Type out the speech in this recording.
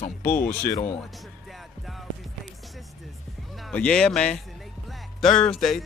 Some bullshit on. But yeah, man. Thursday.